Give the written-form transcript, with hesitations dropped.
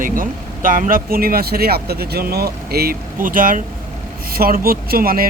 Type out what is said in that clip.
আলাইকুম। তো আমরা পূর্ণিমা শাড়ি আপনাদের জন্য এই পূজার সর্বোচ্চ মানের।